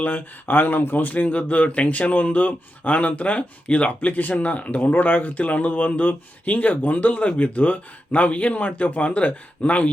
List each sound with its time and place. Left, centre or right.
0.0 s speech: left